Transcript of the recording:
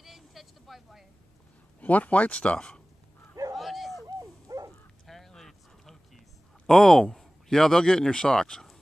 Didn't touch the barbed wire. What white stuff? Apparently it's Pokies. Oh, yeah, they'll get in your socks.